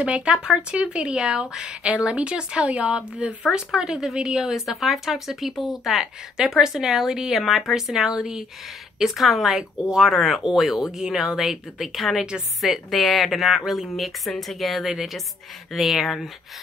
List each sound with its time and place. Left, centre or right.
0.0 s speech: right; by 16.3 s centre